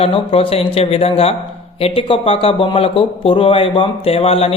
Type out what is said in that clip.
ప్రోత్సహించే విధంగా ఏటికొప్పాక బొమ్మలకు పూర్వవైభవం తేవాలని.